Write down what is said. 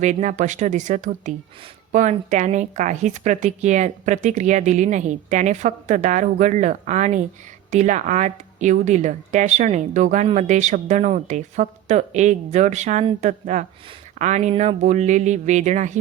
वेदना स्पष्ट दिसत होती. पण त्याने काहीच प्रतिक्रिया दिली नाही. त्याने फक्त दार उघडलं आणि तिला आत येऊ दिलं. त्या क्षणी दोघांमध्ये शब्द नव्हते, फक्त एक जड शांतता आणि न बोललेली वेदनाही.